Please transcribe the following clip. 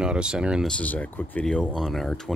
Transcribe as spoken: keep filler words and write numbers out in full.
Auto Center, and this is a quick video on our twenty.